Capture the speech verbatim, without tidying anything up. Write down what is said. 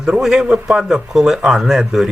Другий випадок, коли А не дорівнює.